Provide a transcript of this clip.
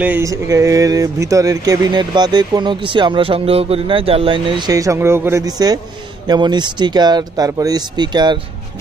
এর ভিতরের ক্যাবিনেট বাদে কোনো কিছু আমরা সংগ্রহ করি না, যার লাইনে সেই সংগ্রহ করে দিছে, যেমন স্টিকার, তারপরে স্পিকার।